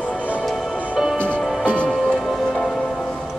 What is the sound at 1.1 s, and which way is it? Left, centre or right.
Music, left.